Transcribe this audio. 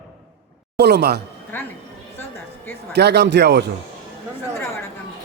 બોલો માં. ધ્રાને સરદાર કેશવા. ક્યાં ગામથી આવો છો? સંદ્રાવાડા ગામ.